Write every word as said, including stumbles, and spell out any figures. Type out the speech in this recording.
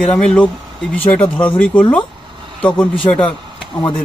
গ্রামের লোক এই বিষয়টা ধরাধরি করলো, তখন বিষয়টা আমাদের।